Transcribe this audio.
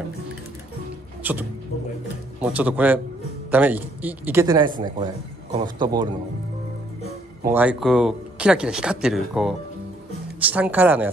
ちょっともうちょっとこれダメ、いけてないですね、これ。このフットボールのもうああいうこうキラキラ光ってるこうチタンカラーのやつ。